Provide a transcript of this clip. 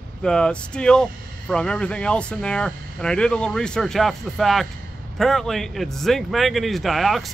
the steel from everything else in there, and I did a little research after the fact. Apparently it's zinc manganese dioxide.